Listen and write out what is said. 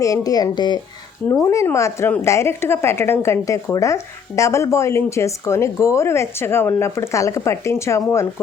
ఏంటి అంటే నూనెని మాత్రం డైరెక్ట్గా పెట్టడం కంటే కూడా డబల్ బాయిలింగ్ చేసుకొని గోరువెచ్చగా ఉన్నప్పుడు తలకు పట్టించాము అనుకో.